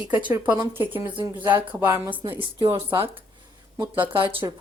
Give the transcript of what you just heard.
Dakika çırpalım. Kekimizin güzel kabarmasını istiyorsak mutlaka çırpalım.